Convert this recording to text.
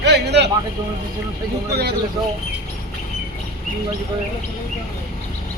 মাঠে জমি দিয়েছিলাম, সেই জমি ছেলে তো করে।